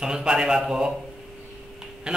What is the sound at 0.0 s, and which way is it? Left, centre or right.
Speech, centre.